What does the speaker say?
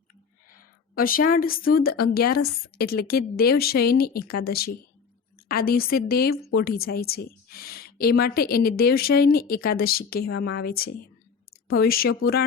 અષાઢ સુદ અગિયારસ એટલે કે દેવશયની એકાદશી. આ દિવસે દેવ પોઢી જાય છે, એ માટે એને દેવશયની એકાદશી કહેવામાં આવે છે. ભવિષ્ય પુરાણ.